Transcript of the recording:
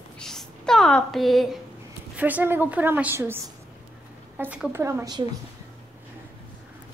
Stop it. First, let me go put on my shoes. I have to go put on my shoes.